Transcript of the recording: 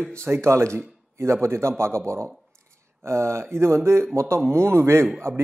Psychology இதை பற்றி தான் பார்க்க போகிறோம். இது வந்து மொத்தம் 3 வேவ்.